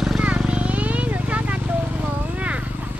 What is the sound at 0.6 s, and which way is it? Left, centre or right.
Vehicle, right.